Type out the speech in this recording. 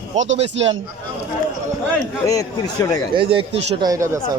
কত বেচলেন? এই 3100 টাকা। এই যে 3100 টাকা এটা বেচা।